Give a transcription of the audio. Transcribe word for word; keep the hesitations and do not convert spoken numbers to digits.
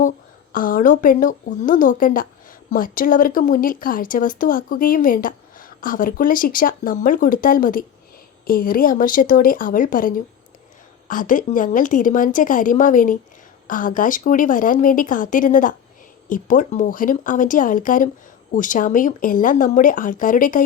ആണോ പെണ്ണോ ഒന്നും നോക്കണ്ട. മറ്റുള്ളവർക്ക് മുന്നിൽ കാഴ്ചവസ്തുവാക്കുകയും വേണ്ട. അവർക്കുള്ള ശിക്ഷ നമ്മൾ കൊടുത്താൽ മതി. ഏറെ അമർഷത്തോടെ അവൾ പറഞ്ഞു. അത് ഞങ്ങൾ തീരുമാനിച്ച കാര്യമാ വേണി. ആകാശ് കൂടി വരാൻ വേണ്ടി കാത്തിരുന്നതാ. ഇപ്പോൾ മോഹനും അവന്റെ ആൾക്കാരും ഉഷാമയും എല്ലാം നമ്മുടെ ആൾക്കാരുടെ കയ്യിൽ.